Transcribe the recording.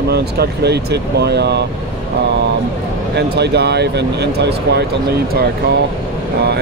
Calculated my anti-dive and anti-squat on the entire car.